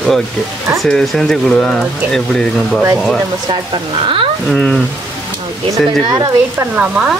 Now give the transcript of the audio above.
Okay, சரி, செஞ்சு கொடுவா. எப்படி இருக்குன்னு பார்ப்போம். பஜ்ஜி நம்ம ஸ்டார்ட் பண்ணலாம். ஓகே, இன்னும் கொஞ்ச நேரம் வெயிட் பண்ணலாமா?